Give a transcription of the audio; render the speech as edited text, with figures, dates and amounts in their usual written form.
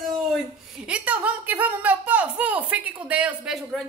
Então vamos que vamos, meu povo! Fique com Deus, beijo grande.